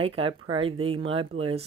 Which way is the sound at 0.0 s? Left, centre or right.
Right.